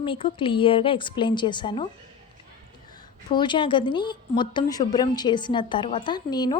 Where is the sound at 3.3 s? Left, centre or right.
Centre.